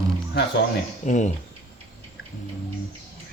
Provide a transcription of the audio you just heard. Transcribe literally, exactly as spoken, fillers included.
ห้าสองเนี่ย อืม